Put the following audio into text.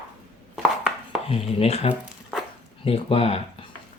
เห็นไหมครับ เรียกว่า